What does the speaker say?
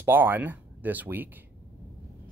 Spawn this week.